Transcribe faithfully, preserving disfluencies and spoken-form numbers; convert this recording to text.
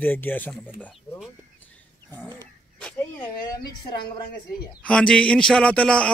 देख गया ਸਾਨੂੰ बंदा। सही है, मिक्स रंग बरंगे सही है। हाँ जी, इंशाअल्लाह ताला।